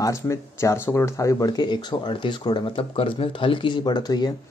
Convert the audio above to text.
मार्च में 400 करोड़ था, अभी बढ़ के 138 करोड़ है, मतलब कर्ज में हल्की सी बढ़त हुई है।